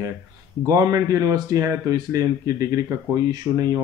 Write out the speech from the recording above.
है। Government university है तो इसलिए इनकी डिग्री का कोई इशू नहीं।